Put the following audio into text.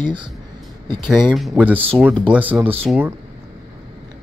He came with his sword, the blessing of the sword.